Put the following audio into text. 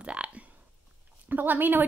That. But let me know what